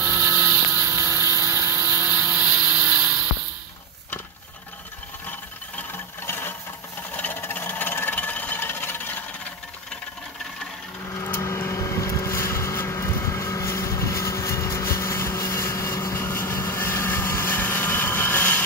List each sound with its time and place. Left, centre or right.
0.0 s motorboat: right
0.7 s vehicle: right
1.5 s vehicle: right
6.2 s a sound: left
7.2 s engine: left
11.3 s vehicle: left